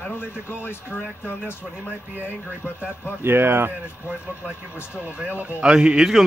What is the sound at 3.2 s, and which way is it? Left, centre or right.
Speech, right.